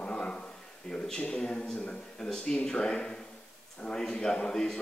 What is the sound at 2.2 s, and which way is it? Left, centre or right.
A man's voice, centre.